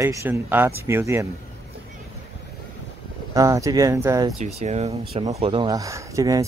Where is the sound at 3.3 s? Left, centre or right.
Centre.